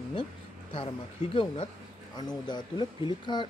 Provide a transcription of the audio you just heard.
තරමක් හිග වුණත් අනෝදා තුළ පිළිකා.